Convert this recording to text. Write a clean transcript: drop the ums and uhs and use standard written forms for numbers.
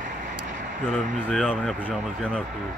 Görevimiz de yarın yapacağımız genel kurul.